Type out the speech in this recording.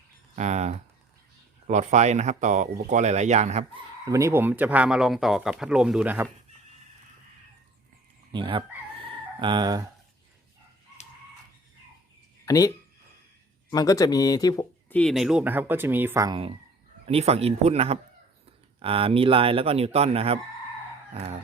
หลอดไฟนะครับ ต่ออุปกรณ์หลาย ๆ อย่างนะครับ วันนี้ผมจะพามาลองต่อกับพัดลมดูนะครับ นี่นะครับ อันนี้ มันก็จะมีที่ในรูปนะครับ ก็จะมีฝั่ง อันนี้ฝั่ง Input นะครับ มี line แล้วก็ neutral นะครับ